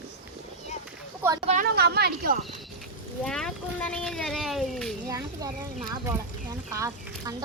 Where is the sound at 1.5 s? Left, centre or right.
Right.